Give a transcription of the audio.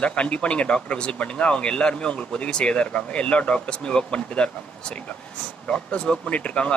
கண்டிப்பாக நீங்கள் டாக்டரை விசிட் பண்ணுங்கள். அவங்க எல்லாருமே உங்களுக்கு உதவி செய்ய தான் இருக்காங்க. எல்லா டாக்டர்ஸுமே ஒர்க் பண்ணிட்டு தான் இருக்காங்க, சரிங்களா? டாக்டர்ஸ் ஒர்க் பண்ணிட்டு இருக்காங்க.